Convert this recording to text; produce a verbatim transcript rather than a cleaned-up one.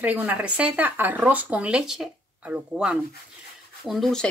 Traigo una receta, arroz con leche a lo cubano. Un dulce.